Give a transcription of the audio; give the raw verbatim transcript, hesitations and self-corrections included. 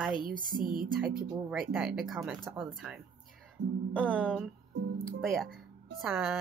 You see Thai people write that in the comments all the time. Um, but yeah, สา